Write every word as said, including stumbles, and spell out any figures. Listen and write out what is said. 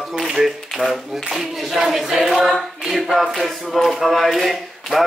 Trouvé. Ma n'est jamais très loin, il part très souvent travailler. Ma